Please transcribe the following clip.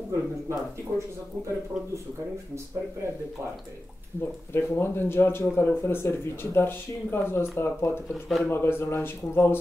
Google într-un articol și o să cumpere produsul, care, nu știu, mi se pare prea departe. Bun, recomand în general celor care oferă servicii, dar și în cazul ăsta, poate pentru că are magazin online și cumva o